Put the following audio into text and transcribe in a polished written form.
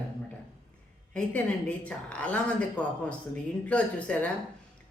అనమాట. అయితేనండి చాలామంది కోపం వస్తుంది. ఇంట్లో చూసారా,